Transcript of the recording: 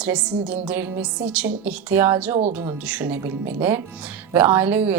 Stresin dindirilmesi için ihtiyacı olduğunu düşünebilmeli ve aile